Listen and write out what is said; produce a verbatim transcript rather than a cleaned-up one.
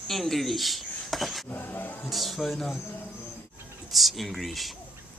English. It's fine art. It's English.